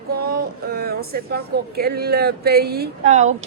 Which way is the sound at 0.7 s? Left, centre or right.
Right.